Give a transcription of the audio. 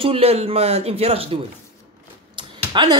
الانفراج الدولي. عندنا.